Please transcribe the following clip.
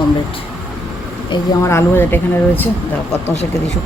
Omelette. এই যে আমার আলু ভাজাটা এখানে রয়েছে, দাও কত মশাইকে দিই।